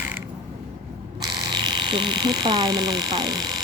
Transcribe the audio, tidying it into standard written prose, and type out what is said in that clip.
จุ่มให้ปลายมันลงไป